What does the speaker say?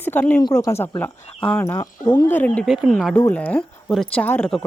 காரணம் இவங்க கூட உட்காந்து சாப்பிட்லாம். ஆனால் உங்கள் ரெண்டு பேருக்கு நடுவில் ஒரு சேர் இருக்கக்கூடாது.